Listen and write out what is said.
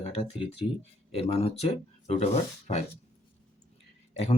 জায়গাটা 3 3, এর মান হচ্ছে √5। এখন।